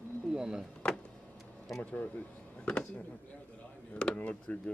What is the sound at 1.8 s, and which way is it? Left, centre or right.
Speech, left.